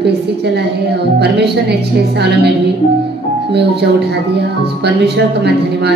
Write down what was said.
ऐसे चला है और परमेश्वर ने 6 सालों में भी हमें ऊंचा उठा दिया। उस परमेश्वर का मैं धन्यवाद।